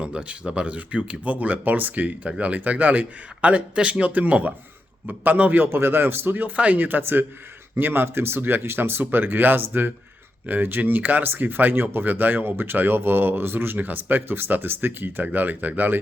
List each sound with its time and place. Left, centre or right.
0.0 s speech: right
5.6 s speech: right
6.7 s speech: right